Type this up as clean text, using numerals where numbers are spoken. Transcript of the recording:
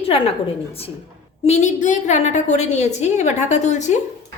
রান্না করে নিচ্ছি। মিনিট দুয়েক রান্নাটা করে নিয়েছি। এবার ঢাকা তুলছি।